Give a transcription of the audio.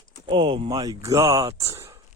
Oh my God.